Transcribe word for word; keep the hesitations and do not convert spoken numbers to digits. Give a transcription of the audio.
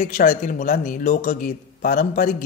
शाळेतील मुलांनी लोकगीत, पारंपरिक.